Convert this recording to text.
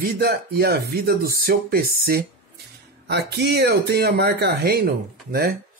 Vida e a vida do seu PC. Aqui eu tenho a marca Rhino, né?